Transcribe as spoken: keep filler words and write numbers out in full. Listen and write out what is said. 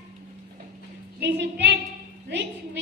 Discipline, which.